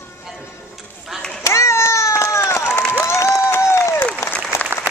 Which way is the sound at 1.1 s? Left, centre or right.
Centre.